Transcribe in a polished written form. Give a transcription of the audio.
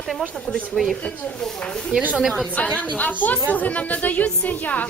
Можна кудись виїхати, якщо не по центру. А послуги нам надаються як?